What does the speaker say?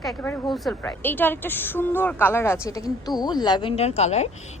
একেবারে wholesale price. এইটা আরেকটা সুন্দর কালার আছে, এটা কিন্তু ল্যাভেন্ডার কালার।